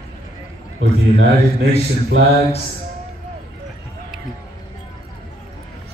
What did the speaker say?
With the United Nations flags.